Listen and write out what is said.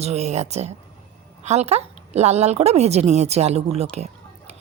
হয়ে গেছে, হালকা লাল লাল করে ভেজে নিয়েছি আলুগুলোকে।